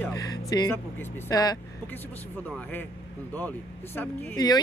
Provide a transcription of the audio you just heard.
Sim. Sabe por que é especial? É. Porque se você for dar uma ré, um dolly, você sabe que... E eu